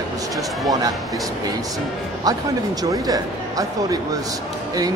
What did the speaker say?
It was just one act, this piece, and I kind of enjoyed it. I thought it was an